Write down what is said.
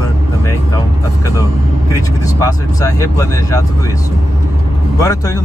também, então tá ficando crítico de espaço, a gente precisa replanejar tudo isso. Agora eu tô indo